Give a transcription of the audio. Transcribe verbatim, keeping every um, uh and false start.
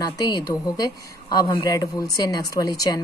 बनाते हैं, ये दो हो गए। अब हम रेड वूल से नेक्स्ट वाली चैन।